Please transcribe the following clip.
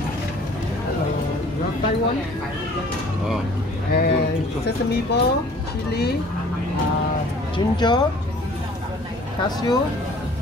Hello, you want Taiwan? Oh. And sesame ball, chili, ginger, cashew.